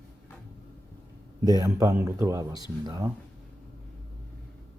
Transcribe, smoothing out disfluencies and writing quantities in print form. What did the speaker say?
네, 안방으로 들어와 봤습니다.